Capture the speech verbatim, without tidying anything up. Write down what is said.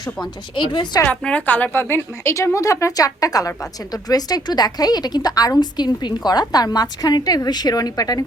পঞ্চাশ। এই ড্রেসটার আপনারা কালার পাবেন, এটার মধ্যে আপনারা চারটা কালার পাচ্ছেন। তো ড্রেসটা একটু দেখাই, এটা কিন্তু আড়ং স্ক্রিন প্রিন্ট করা, তার মাঝখানেটা এভাবে শেরওয়ানি প্যাটার্ন।